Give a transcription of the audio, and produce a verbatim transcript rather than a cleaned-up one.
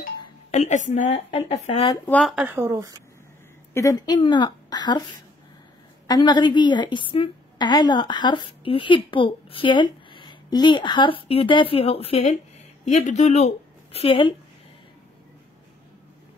الأسماء، الأفعال والحروف. إذا إن حرف، المغربية اسم، على حرف، يحب فعل، لحرف، يدافع فعل، يبذل فعل.